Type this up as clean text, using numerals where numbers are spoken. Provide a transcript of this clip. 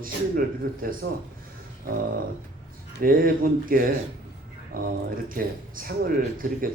시인을 비롯해서 네 분께 이렇게 상을 드리게.